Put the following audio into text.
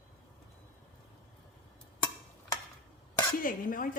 ขี้เหล็กนี้แม่อ้อยจะ